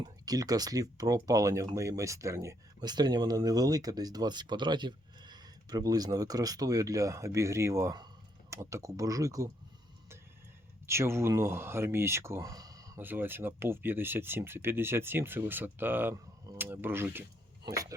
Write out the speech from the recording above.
Кілька слів про опалення в моїй майстерні. Майстерня вона невелика, десь 20 квадратів приблизно. Використовую для обігріва от таку буржуйку чавунну армійську. Називається на пол 57. Це 57, це висота буржуйки. Ось.